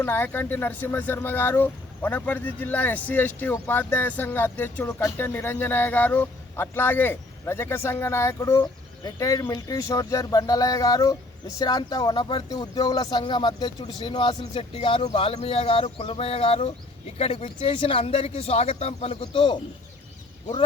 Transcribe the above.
నాయకంటి నరసింహశర్మ గారు, వనపర్తి జిల్లా SC ST ఉపాధ్యాయ సంఘ అధ్యక్షుడు కంటె నిరంజనయ్య గారు, అట్లాగే రజక సంఘ నాయకుడు retired military soldier బండలయ్య గారు, విశ్రాంత వనపర్తి ఉద్యోగుల సంఘం అధ్యక్షుడు శ్రీనివాసులు శెట్టి గారు, బాలమయ్య గారు, కులమయ్య గారు ఇక్కడికి విచ్చేసిన అందరికీ స్వాగతం పలుకుతూ.